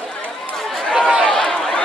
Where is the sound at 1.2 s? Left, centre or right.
Centre.